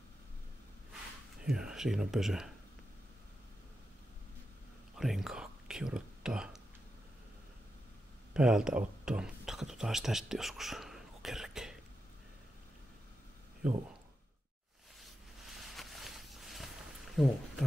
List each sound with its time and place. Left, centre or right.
1.4 s speech: centre
4.9 s whispering: centre
8.3 s speech: centre
15.0 s a sound: centre